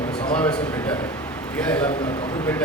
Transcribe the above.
సమావేశం పెట్టారు. ఇక ఇలా కబురు పెట్టారు.